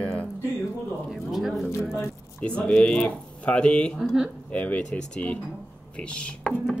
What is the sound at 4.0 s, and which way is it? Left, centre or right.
Speech, centre.